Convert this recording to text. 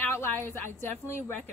Outliers, I definitely recommend.